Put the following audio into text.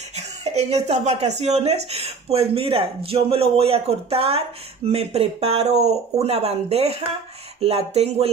En estas vacaciones, pues mira, yo me lo voy a cortar, me preparo una bandeja, la tengo en